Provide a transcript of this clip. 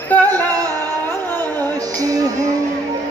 तलाश है।